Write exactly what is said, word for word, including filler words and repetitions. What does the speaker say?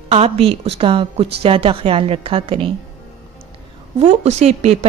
आप भी उसका कुछ ज़्यादा ख्याल रखा करें। वो उसे पेपर।